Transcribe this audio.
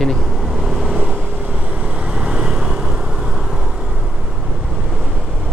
Ini.